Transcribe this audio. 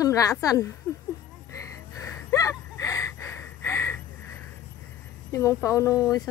សម្រាប់សិននេះបងប្អូនអើយ។